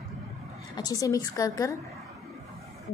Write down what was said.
अच्छे से मिक्स कर कर।